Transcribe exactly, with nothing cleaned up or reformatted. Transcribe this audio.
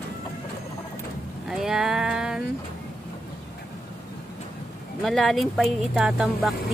Ayan. Malalim pa yung itatambak.